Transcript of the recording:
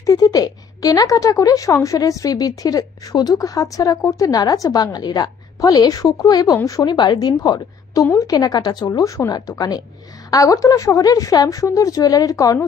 তিথিতে কেনাকাটা করে সংসারের শ্রীবৃদ্ধির সুযোগ হাতছাড়া করতে নারাজ বাঙালিরা। ফলে শুক্র এবং শনিবার দিনভর তুমুল কেনাকাটা চলল সোনার দোকানে। আগরতলা শহরের শ্যামসুন্দর জুয়েলারির কর্ণ।